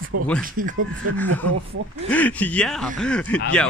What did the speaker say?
Walking on the mofo. Yeah.